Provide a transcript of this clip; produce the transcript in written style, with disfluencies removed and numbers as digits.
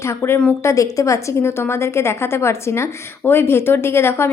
ঠাকুরের মুখটা দেখতে পাচ্ছি, কিন্তু তোমাদেরকে দেখাতে পারছি না। ওই ভেতর দিকে দেখো আমি।